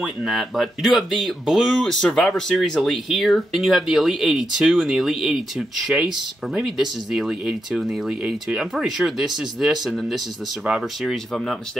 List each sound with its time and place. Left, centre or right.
0.0 s speech: centre